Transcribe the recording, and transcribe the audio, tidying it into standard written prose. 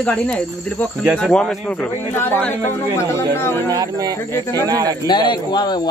गाड़ी नहीं दिलीप। जैसे कुआं में स्नान करोगे? पानी में नहीं, कुआं।